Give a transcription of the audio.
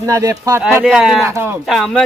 ના દે, ફટ ફટ કાપી નાખો આમ. અમે.